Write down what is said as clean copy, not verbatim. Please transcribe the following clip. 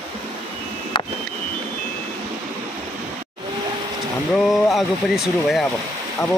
हाम्रो आगो पनि सुरु भयो। अब।